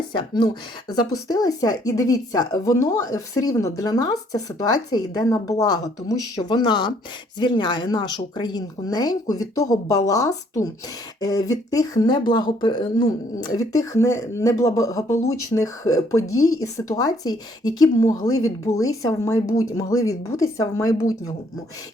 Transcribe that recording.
Ну, запустилася, і дивіться, воно все рівно для нас ця ситуація йде на благо, тому що вона звільняє нашу українку неньку від того баласту, від тих неблагополучних подій і ситуацій, які б могли відбутися в майбутньому.